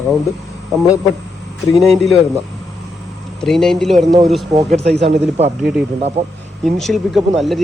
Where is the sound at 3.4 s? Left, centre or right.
Centre.